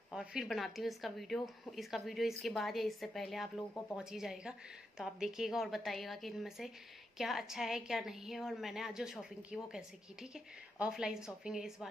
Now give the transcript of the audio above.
और फिर बनाती हूँ इसका वीडियो। इसका वीडियो इसके बाद या इससे पहले आप लोगों को पहुँच ही जाएगा, तो आप देखिएगा और बताइएगा कि इनमें से क्या अच्छा है क्या नहीं है और मैंने आज जो शॉपिंग की वो कैसे की, ठीक है। ऑफलाइन शॉपिंग है इस बार।